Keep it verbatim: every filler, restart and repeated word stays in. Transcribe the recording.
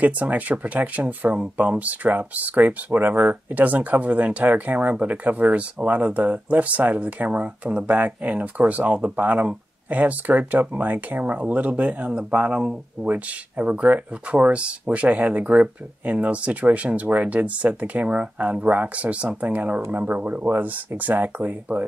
Get some extra protection from bumps, drops, scrapes, whatever. It doesn't cover the entire camera, but it covers a lot of the left side of the camera from the back and of course all the bottom. I have scraped up my camera a little bit on the bottom, which I regret, of course. Wish I had the grip in those situations where I did set the camera on rocks or something. I don't remember what it was exactly, but